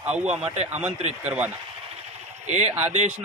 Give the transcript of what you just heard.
આવવા માટે આમંત્રિત કરવાના. એ આદેશના.